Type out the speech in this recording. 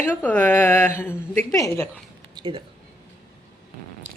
হোক, দেখবে, এই দেখো, এই দেখো।